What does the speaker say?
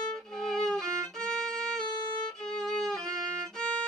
(no speech)